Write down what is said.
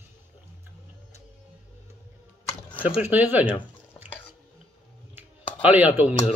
Przepyszne jedzenie. Ale ja to umiem.